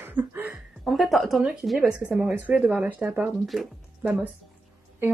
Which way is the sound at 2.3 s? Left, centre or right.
Right.